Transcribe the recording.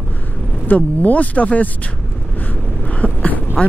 The most toughest, I